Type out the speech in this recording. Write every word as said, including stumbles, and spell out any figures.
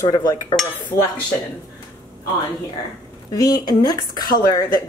Sort of like a reflection on here. The next color that